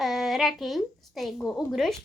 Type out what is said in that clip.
Rekin, z tego ugryźć.